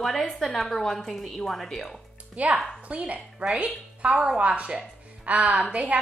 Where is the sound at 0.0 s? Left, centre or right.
Centre.